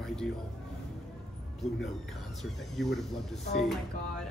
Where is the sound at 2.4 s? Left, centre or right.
Centre.